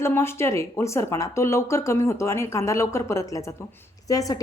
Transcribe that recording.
Moisture आहे, ओलसरपणा, तो लवकर कमी होतो आणि कांदा लवकर परतला जातो. त्यासाठी.